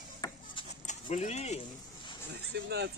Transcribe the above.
Блин. 17.